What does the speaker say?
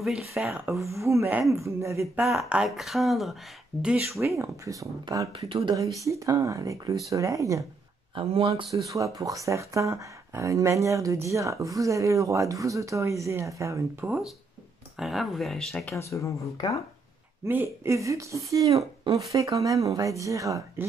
Pouvez le faire vous-même, vous n'avez pas à craindre d'échouer. En plus, on parle plutôt de réussite, hein, avec le soleil, à moins que ce soit pour certains une manière de dire vous avez le droit de vous autoriser à faire une pause. Voilà, vous verrez chacun selon vos cas. Mais vu qu'ici, on fait quand même, on va dire,